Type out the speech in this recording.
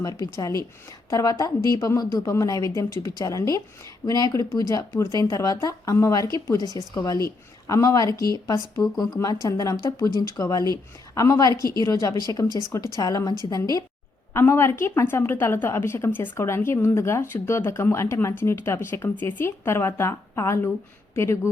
సమర్పించాలి. తర్వాత దీపము, ధూపము, నైవేద్యం చూపించాలండి. వినాయకుడి పూజ పూర్తయిన తర్వాత అమ్మవారికి పూజ చేసుకోవాలి. అమ్మవారికి పసుపు, కుంకుమ, చందనంతో పూజించుకోవాలి. అమ్మవారికి ఈరోజు అభిషేకం చేసుకుంటే చాలా మంచిదండి. అమ్మవారికి పంచామృతాలతో అభిషేకం చేసుకోవడానికి ముందుగా శుద్ధోదకము అంటే మంచినీటితో అభిషేకం చేసి తర్వాత పాలు, పెరుగు.